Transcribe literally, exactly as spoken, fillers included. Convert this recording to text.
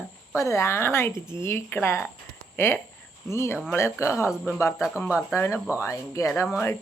ഒരാണായിട്ട് ജീവിക്കടാ. ഏ നീ നമ്മളെയൊക്കെ ഹസ്ബൻഡ് ഭർത്താക്കം ഭർത്താവിനെ ഭയങ്കരമായിട്ട്.